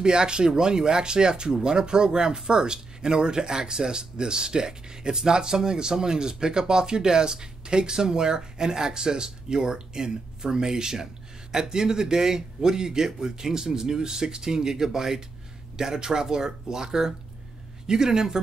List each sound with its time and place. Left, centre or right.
0.0 s speech: right